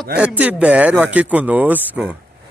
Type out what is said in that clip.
É Tibério aqui conosco.